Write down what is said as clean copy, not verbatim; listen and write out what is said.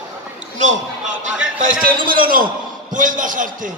No, para este número no. Puedes bajarte.